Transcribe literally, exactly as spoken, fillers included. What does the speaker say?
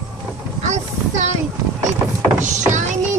A sun. It's shining.